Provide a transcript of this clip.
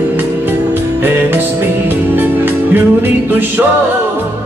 And it's me you need to show.